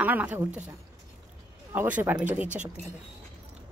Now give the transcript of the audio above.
আমার মাথা ঘুরতেছে। অবশ্যই পারবে যদি ইচ্ছা শক্তি থাকে।